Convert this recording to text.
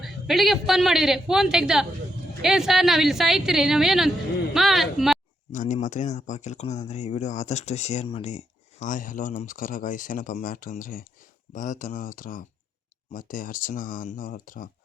ಬೆಳಿಗ್ಗೆ ಫೋನ್ ಮಾಡಿದ್ರಿ, ಫೋನ್ ತೆಗ್ದ, ಏನು ಸರ್ ನಾವಿಲ್ಲಿ ಸಾಯ್ತೀರಿ, ನಾವೇನು ಮಾ. ನಾನು ನಿಮ್ಮ ಹತ್ರ ಏನಪ್ಪ ಕೇಳ್ಕೊಳೋದಂದರೆ, ಈ ವಿಡಿಯೋ ಆದಷ್ಟು ಶೇರ್ ಮಾಡಿ. ಹಾಯ್, ಹಲೋ, ನಮಸ್ಕಾರ ಗಾಯ್ಸ್. ಏನಪ್ಪ ಮ್ಯಾಟ್ರ್ ಅಂದರೆ, ಭರತ್ ಅನ್ನೋರ ಹತ್ರ ಮತ್ತು ಅರ್ಚನಾ ಅನ್ನೋರ ಹತ್ರ.